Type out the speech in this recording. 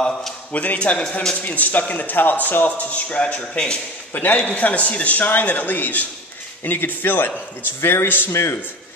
With any type of impediments being stuck in the towel itself to scratch or paint. But now you can kind of see the shine that it leaves, and you can feel it. It's very smooth.